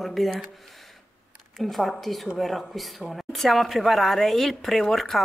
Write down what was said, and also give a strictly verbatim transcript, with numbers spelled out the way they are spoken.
Morbide. Infatti super acquistone. Iniziamo a preparare il pre-workout.